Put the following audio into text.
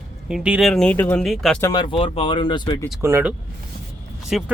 Interior నీట్గా ఉంది. Customer 4 power Windows పెట్టించుకున్నాడు. Swift.